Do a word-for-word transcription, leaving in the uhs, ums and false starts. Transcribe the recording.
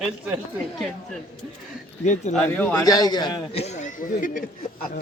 घे चला. घ्या घ्या.